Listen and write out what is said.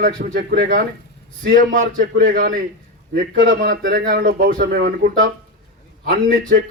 లక్ష్మి చెక్కులే కానీ, సిఎంఆర్ చెక్కులే కానీ, ఎక్కడ మన తెలంగాణలో బహుశా మేము అనుకుంటాం అన్ని చెక్కు.